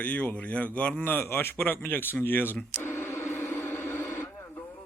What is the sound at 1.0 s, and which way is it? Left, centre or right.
Speech, left.